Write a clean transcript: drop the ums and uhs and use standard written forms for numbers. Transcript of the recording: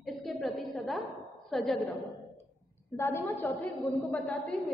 इसके प्रति सदा सजग रहो। दादी माँ चौथे गुण को बताते हुए।